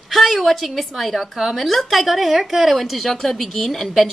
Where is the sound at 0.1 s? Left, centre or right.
Centre.